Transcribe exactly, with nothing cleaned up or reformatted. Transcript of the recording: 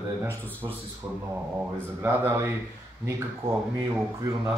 Da je nešto svrsishodno ovaj, za grad, ali nikako mi u okviru